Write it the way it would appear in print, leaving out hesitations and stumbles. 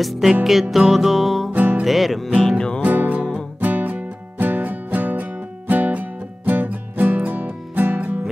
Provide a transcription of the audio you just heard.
Desde que todo terminó.